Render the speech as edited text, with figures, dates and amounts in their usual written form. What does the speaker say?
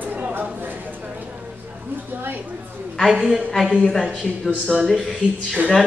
اگه یه بچه 2 ساله خیت شدن.